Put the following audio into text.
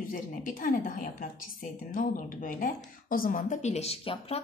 Üzerine bir tane daha yaprak çizseydim ne olurdu böyle? O zaman da birleşik yaprak.